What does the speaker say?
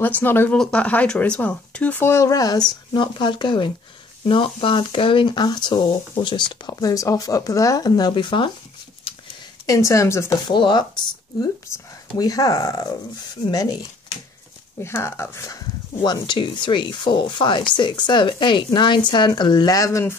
Let's not overlook that Hydra as well. 2 foil rares, not bad going. Not bad going at all. We'll just pop those off up there and they'll be fine. In terms of the full arts, oops, we have many. We have 1, 2, 3, 4, 5, 6, 7, 8, 9, 10, 11.